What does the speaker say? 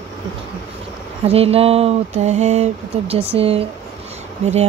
हरेला होता है, मतलब जैसे मेरे।